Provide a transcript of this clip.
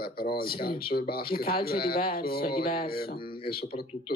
Però il calcio e il basket il calcio è diverso. E soprattutto.